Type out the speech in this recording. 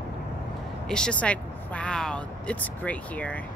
It's just like, wow, it's great here.